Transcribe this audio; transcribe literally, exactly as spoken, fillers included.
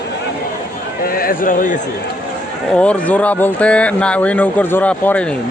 জোড়া হয়ে গেছে। ওর জোড়া বলতে না, ওই নৌকোর জোড়া পড়েনি।